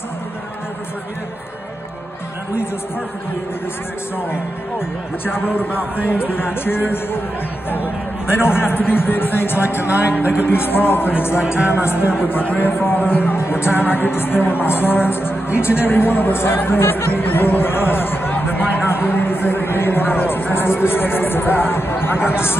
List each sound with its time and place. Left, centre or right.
4.3 s speech: left
11.4 s music: centre
11.7 s speech: left
18.9 s speech: left